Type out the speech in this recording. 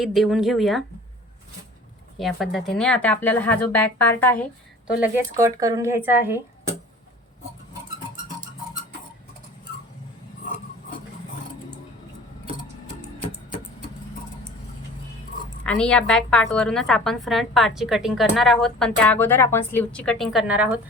देऊन घेऊया या पद्धतीने. आता आपल्याला हा जो बॅक पार्ट आहे तो लगेच कट करून घ्यायचा आहे. आणि या बॅक पार्टवरूनच आपण फ्रंट पार्टची कटिंग करणार आहोत, पण त्या अगोदर आपण स्लीवची कटिंग करणार आहोत.